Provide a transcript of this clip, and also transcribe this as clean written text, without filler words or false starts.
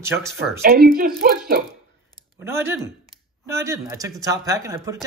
Chuck's first. And you just switched them. Well, no, I didn't. No, I didn't. I took the top pack and I put it down.